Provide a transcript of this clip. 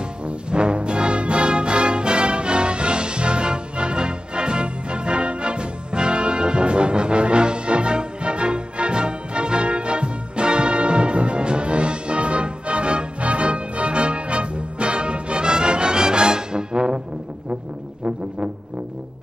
(no speech)